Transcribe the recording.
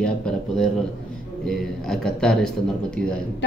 Para poder acatar esta normatividad.